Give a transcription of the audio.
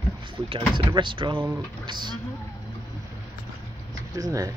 Off we go to the restaurant. Isn't it?